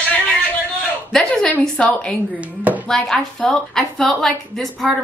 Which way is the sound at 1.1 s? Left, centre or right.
Centre.